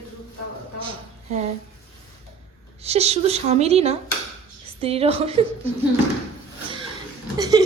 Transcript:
হ্যাঁ, সে শুধু স্বামীরই না, স্ত্রীরও।